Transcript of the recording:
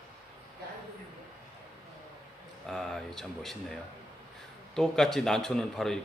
아, 이거 참 멋있네요. 똑같이 난초는 바로.